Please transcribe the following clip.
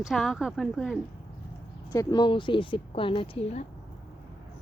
เช้าค่ะเพื่อนๆ 7:40 กว่านาทีแล้ว